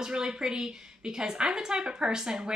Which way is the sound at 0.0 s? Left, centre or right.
Right.